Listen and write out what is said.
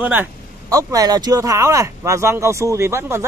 Này, ốc này là chưa tháo này và răng cao su thì vẫn còn rất.